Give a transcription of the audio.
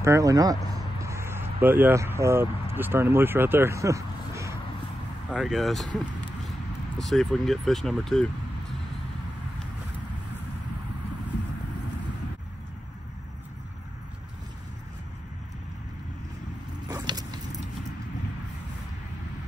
Apparently not. But yeah, just turn him loose right there. All right, guys, let's see if we can get fish number two.